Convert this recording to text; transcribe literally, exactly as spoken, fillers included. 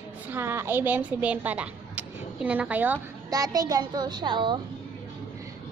Sa A B M C B N pala. Kilala na kayo? Dati ganito siya, oh.